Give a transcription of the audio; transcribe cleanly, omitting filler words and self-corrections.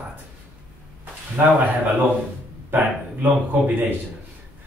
Now I have a long combination.